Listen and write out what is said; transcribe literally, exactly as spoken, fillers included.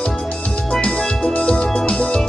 (no speech)